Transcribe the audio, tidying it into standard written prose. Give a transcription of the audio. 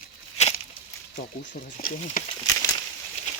Tso kuv sawv daws.